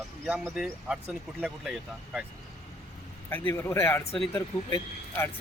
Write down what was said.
यामध्ये अडचणी कुठल्या कुठल्या येतात, काय सांगा? अगदी बरोबर आहे. अडचणी तर खूप आहेत. अडचणी.